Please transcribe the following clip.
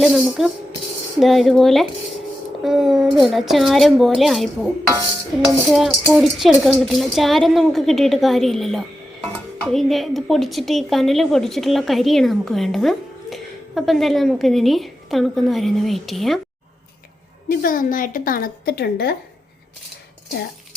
നമുക്ക് ഇതുപോലെ ഇതുണ്ട്, ചാരം പോലെ ആയിപ്പോവും. പിന്നെ നമുക്ക് പൊടിച്ചെടുക്കാൻ കിട്ടില്ല. ചാരം നമുക്ക് കിട്ടിയിട്ട് കാര്യമില്ലല്ലോ. ഇതിന്റെ ഇത് പൊടിച്ചിട്ട് ഈ കനൽ പൊടിച്ചിട്ടുള്ള കരിയാണ് നമുക്ക് വേണ്ടത്. അപ്പോൾ എന്തായാലും നമുക്കിതിനി തണുക്കുന്ന വരെ ഒന്ന് വെയിറ്റ് ചെയ്യാം. ഇതിപ്പോൾ നന്നായിട്ട് തണുത്തിട്ടുണ്ട്.